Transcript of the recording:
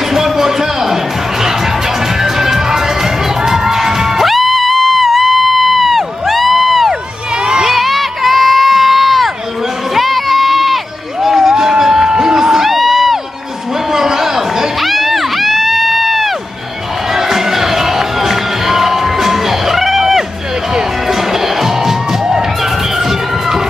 One more time. Yeah, girl! Get it! Ladies and gentlemen, we will see you later on in the swimwear round. Thank you. It's really cute.